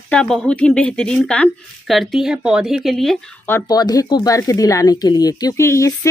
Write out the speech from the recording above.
बहुत ही बेहतरीन काम करती है पौधे के लिए और पौधे को बर्क दिलाने के लिए, क्योंकि इससे।